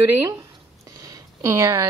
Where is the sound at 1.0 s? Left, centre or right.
Right.